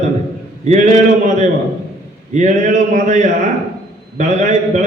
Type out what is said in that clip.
ಏಳೇಳು ಮಾದೇವ, ಏಳೇಳು ಮಾದಯ್ಯ, ಬೆಳಗಾಯಿ.